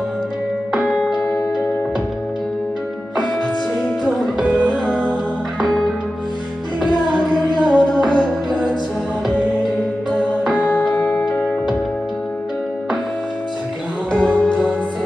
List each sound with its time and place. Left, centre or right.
0.8 s music: centre
4.4 s music: centre
4.8 s music: centre
7.5 s music: centre
10.5 s music: centre
14.1 s music: centre